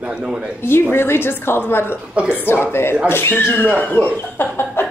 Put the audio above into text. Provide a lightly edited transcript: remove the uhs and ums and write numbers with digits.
Not knowing that. You really just called him out of the... Okay, stop it. I kid you not. Look.